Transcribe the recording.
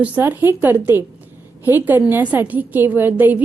नुसार हे करते. हे करण्यासाठी केवळ दैवी.